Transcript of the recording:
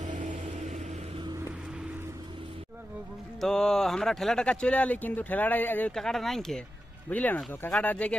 তো আমরা ঠেলাটার কাছে চলে আলি, কিন্তু ঠেলাটা কাকাটা নাই খেয়ে, বুঝলে না? তো কাকাটার জায়গায়।